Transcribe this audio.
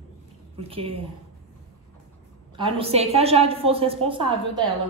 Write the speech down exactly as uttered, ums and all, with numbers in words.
Porque... A não ser que a Jade fosse responsável dela.